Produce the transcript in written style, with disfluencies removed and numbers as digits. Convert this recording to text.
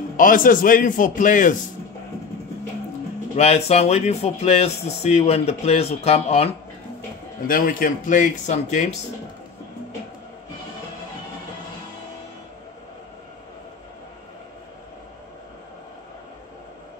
Oh, it says waiting for players. Right, so I'm waiting for players to see when the players will come on. And then we can play some games.